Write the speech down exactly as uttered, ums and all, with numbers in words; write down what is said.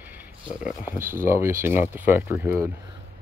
But, uh, this is obviously not the factory hood.